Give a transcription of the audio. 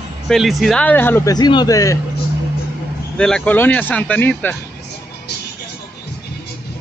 Felicidades a los vecinos de la colonia Santa Anita.